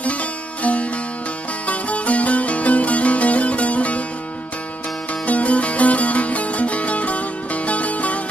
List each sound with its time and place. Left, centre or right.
0.6 s music: left
5.2 s music: left